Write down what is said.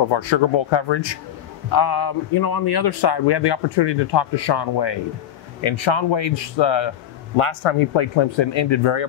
Of our Sugar Bowl coverage. You know, on the other side, we had the opportunity to talk to Shaun Wade. And Shaun Wade's last time he played Clemson ended very